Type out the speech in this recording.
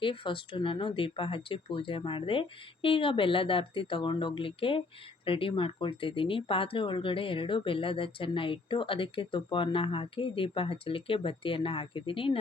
First ನಾನು ದೀಪ ಹಚ್ಚಿ ಪೂಜೆ ಮಾಡಿದೆ. ಈಗ ಬೆಲ್ಲದ ಆರತಿ ತೊಗೊಂಡೋಗ್ಲಿಕ್ಕೆ ರೆಡಿ ಮಾಡ್ಕೊಳ್ತಿದ್ದೀನಿ. ಪಾತ್ರೆ ಒಳಗಡೆ ಎರಡು ಬೆಲ್ಲದ ಅಚ್ಚನ್ನು ಇಟ್ಟು ಅದಕ್ಕೆ ತುಪ್ಪವನ್ನು ಹಾಕಿ ದೀಪ ಹಚ್ಚಲಿಕ್ಕೆ ಬತ್ತಿಯನ್ನು ಹಾಕಿದ್ದೀನಿ.